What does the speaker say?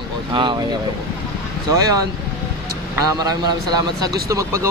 Ah, okay. So ayun, maraming maraming salamat sa gusto magpagawa.